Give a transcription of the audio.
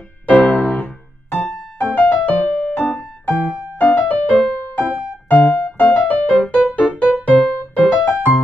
(no speech)